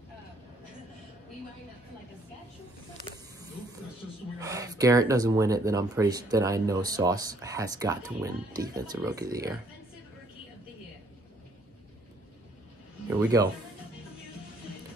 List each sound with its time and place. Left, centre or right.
4.4 s speech: centre
13.2 s speech: centre